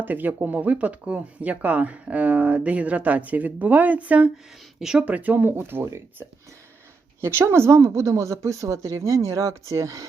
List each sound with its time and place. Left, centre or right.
0.0 s speech: right
4.8 s speech: centre
5.0 s speech: right